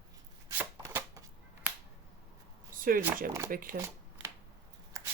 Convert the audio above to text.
Söyleyeceğim, bekle.